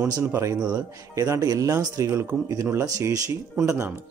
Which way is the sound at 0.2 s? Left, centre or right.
Right.